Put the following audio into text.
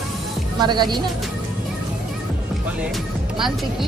Margarina. ¿Cuál es? Mantequilla.